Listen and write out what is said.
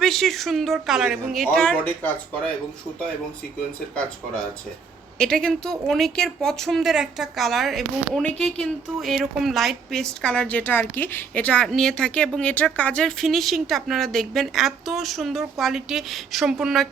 বেশি সুন্দর কালার এবং এটার অল বডি কাজ করা এবং সুতা এবং সিকোয়েন্সের কাজ করা আছে। এটা কিন্তু অনেকের পছন্দের একটা কালার এবং অনেকেই কিন্তু এরকম light paste colour যেটা আর কি এটা নিয়ে থাকে এবং এটার কাজের ফিনিশিংটা আপনারা দেখবেন, এত সুন্দর কোয়ালিটি সম্পূর্ণ।